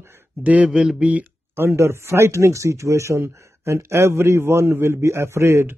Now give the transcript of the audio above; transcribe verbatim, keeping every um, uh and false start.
They will be under frightening situation and everyone will be afraid.